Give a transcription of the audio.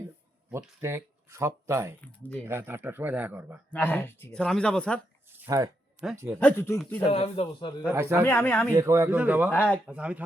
প্রত্যেক সপ্তাহে রাত 8টার সময় দেখা করবা। হ্যাঁ, ঠিক আছে। স্যার, আমি যাবো স্যার। হ্যাঁ। হ্যাঁ? ঠিক আছে। হ্যাঁ, তুই যাবি। আমি যাবো স্যার। আচ্ছা, আমি। যে কেউ একজন যাবা। হ্যাঁ। আচ্ছা, আমি।